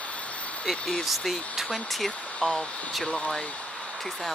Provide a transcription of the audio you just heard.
It is the 20th of July 2000.